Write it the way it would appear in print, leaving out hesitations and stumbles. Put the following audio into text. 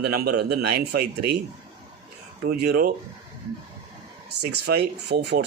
இந்த நம்பர் வந்து 953206544.